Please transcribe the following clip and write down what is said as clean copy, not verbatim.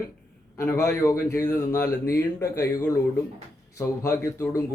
അനഘായോഗം ചെയ്തു നിന്നാൽ നീണ്ട കൈകളോടും സൗഭാഗ്യത്തോടും.